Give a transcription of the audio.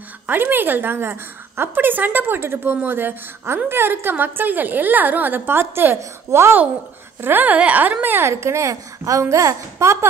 அடிமைகள் தாங்க. அப்படி சண்டை போட்டுட்டு போகும்போது அங்கே இருக்க மக்கள்கள் எல்லாரும் அதை பார்த்து வாவ், ரொம்பவே அருமையாக இருக்குன்னு அவங்க பாப்பா.